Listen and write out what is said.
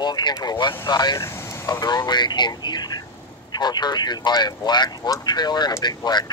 Came from the west side of the roadway, came east towards her. She was by a black work trailer and a big black